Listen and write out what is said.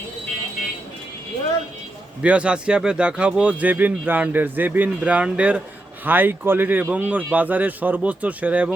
বিয়াস, আজকে আপনি দেখাবো জেবিন ব্র্যান্ডের হাই কোয়ালিটির এবং বাজারের সর্বোচ্চ সেরা এবং।